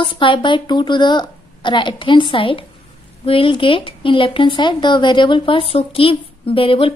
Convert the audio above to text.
5 by 2 to the right hand side, we will get in left hand side the variable part. So keep variable.